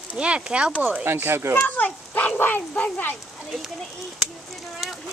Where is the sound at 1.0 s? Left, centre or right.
Right.